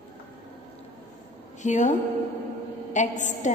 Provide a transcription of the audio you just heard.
Here X.